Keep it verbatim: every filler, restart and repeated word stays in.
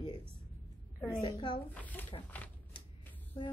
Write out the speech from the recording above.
Use? Use that Green. color? Okay. Well,